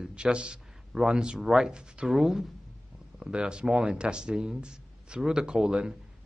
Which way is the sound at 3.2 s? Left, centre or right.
Centre.